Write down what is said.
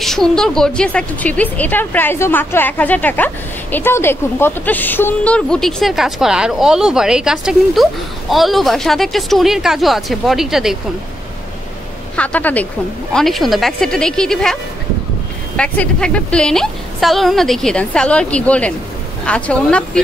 সুন্দর গর্জিয়াস একটা three piece, এটার প্রাইসও মাত্র 1000 টাকা। এটাও দেখুন কতটা সুন্দর বুটিক্সের কাজ করা, আর অল ওভার এই কাজটা কিন্তু অল ওভার, সাথে একটা স্টোনের কাজও আছে। বডিটা দেখুন, হাতাটা দেখুন, অনেক সুন্দর। ব্যাক সাইডটা দেখিয়ে দিই ভাইয়া, ব্যাক সাইডে থাকবে প্লেনে। সালোয়ার ওড়না দেখিয়ে দেন। সালোয়ার কি গোল্ডেন? আচ্ছা, ওড়না।